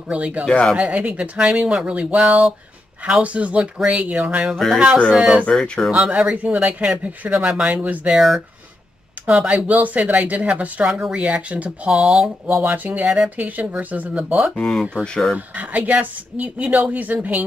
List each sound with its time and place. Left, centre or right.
0.1 s speech: right
5.5 s speech: centre
5.9 s speech: centre
8.1 s speech: centre
9.7 s speech: right
10.9 s speech: centre
11.1 s speech: right
11.9 s speech: centre
12.5 s speech: right
13.0 s speech: centre
13.4 s speech: right
14.1 s speech: centre
14.5 s speech: centre
15.3 s speech: right